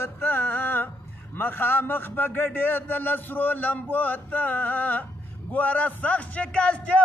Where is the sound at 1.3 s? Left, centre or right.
Left.